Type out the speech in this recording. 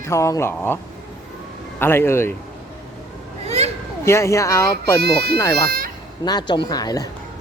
ทองเหรอ อะไรเอ่ย เฮียเฮียเอาเปิดหมวกขึ้นหน่อยวะหน้าจมหายแล้ว